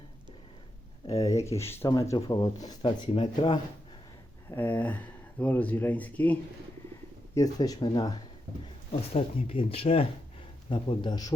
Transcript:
Jakieś 100 metrów od stacji metra. Dworzec Wileński. Jesteśmy na ostatnim piętrze, na poddaszu.